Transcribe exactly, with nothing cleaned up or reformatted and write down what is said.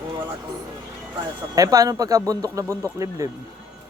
Kung wala kang kaya sa Eh paano pagka bundok na bundok liblib?